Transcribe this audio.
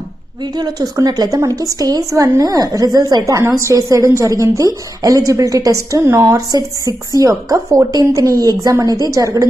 వీడియోలో చూసుకున్నట్లయితే మనకి స్టేజ్ 1 రిజల్ట్స్ అయితే అనౌన్స్ చేసేయడం జరిగింది. Eligibility test NORCET 6 యొక్క 14th exam అనేది జరగడం.